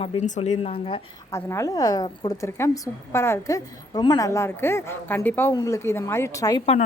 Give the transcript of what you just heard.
அப்படின்னு சொல்லியிருந்தாங்க. அதனால் கொடுத்துருக்கேன். சூப்பராக இருக்குது, ரொம்ப நல்லாயிருக்கு. கண்டிப்பாக உங்களுக்கு இதை மாதிரி ட்ரை பண்ண.